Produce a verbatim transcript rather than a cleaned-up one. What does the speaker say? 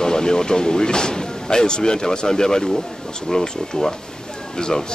Ne Otongo Willis, aye nsuubira nti abasambi abaliwo basobola otuwa results.